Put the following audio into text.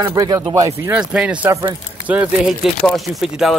To break up the wife. You know that's pain and suffering. So if they hate, they cost you $50.